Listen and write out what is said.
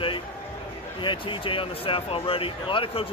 He had TJ on the staff already. A lot of coaches.